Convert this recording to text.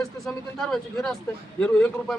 समितीने ठरवायचे, हे रस्ते हे 1 रुपया.